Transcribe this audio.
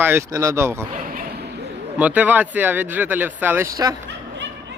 Ненадовго. Мотивація від жителів селища.